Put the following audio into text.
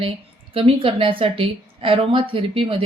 कमी करण्यासाठी ॲरोमा थेरपीमध्ये.